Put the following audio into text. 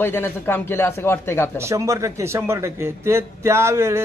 देण्याचं काम केलं असं वाटतंय का आपल्याला? 100%, 100%. ते त्यावेळेस.